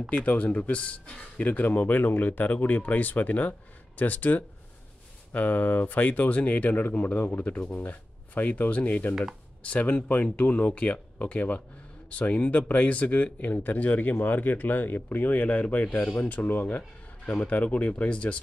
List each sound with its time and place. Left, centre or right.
0.1 s speech: left